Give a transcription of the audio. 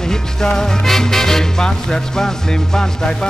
Hipster, slim pants, stretch pants, slim pants, tight pants.